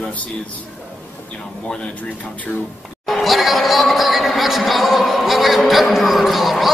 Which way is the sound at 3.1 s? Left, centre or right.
Centre.